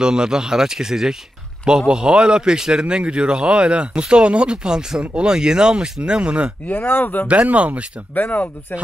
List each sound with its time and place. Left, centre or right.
0.0 s speech: centre
6.7 s speech: left
7.2 s speech: right
8.1 s speech: left